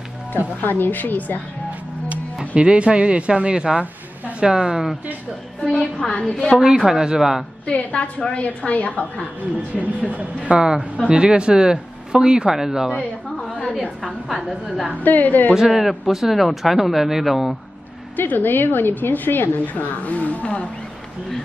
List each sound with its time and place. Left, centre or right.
0.6 s a woman's voice: left
2.5 s speech: right
5.9 s a woman's voice: centre
6.9 s speech: centre
7.6 s a woman's voice: left
9.8 s speech: right
10.6 s speech: centre
12.9 s a sound: centre
15.0 s a woman's voice: left
15.5 s speech: centre
18.1 s a woman's voice: left
19.6 s a woman's voice: left